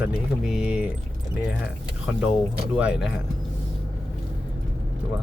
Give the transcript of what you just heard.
ตอนนี้ก็มีนี่ฮะคอนโดด้วยนะฮะ ถือว่า